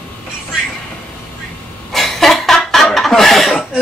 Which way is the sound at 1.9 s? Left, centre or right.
Centre.